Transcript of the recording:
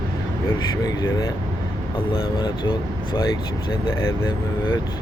Görüşmek üzere. Allah'a emanet ol. Faik'cim sen de Erdem'i öt.